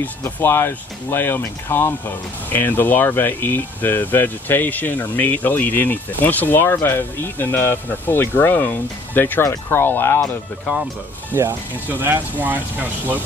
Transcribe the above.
The flies lay them in compost, and the larvae eat the vegetation or meat. They'll eat anything. Once the larvae have eaten enough and are fully grown, they try to crawl out of the compost. Yeah. And so that's why it's kind of sloped.